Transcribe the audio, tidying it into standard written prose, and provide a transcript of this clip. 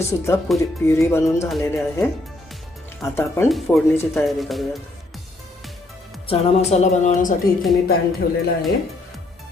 सुद्धा प्युरी बनवून झालेले आहे. आता आपण फोडणीची तयारी करूयात. चणा मसाला बनवण्यासाठी इथे मी पॅन ठेवलेला आहे.